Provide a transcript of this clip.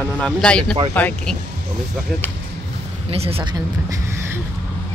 Ano namin? Layo ng parking. Oh, may sasakyan. May sasakyan pa.